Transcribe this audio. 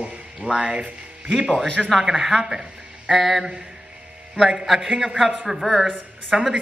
Life people. It's just not gonna happen. And like a King of Cups reverse, some of these